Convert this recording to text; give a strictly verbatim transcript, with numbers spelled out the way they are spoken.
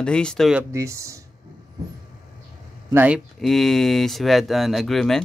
The history of this knife is we had an agreement.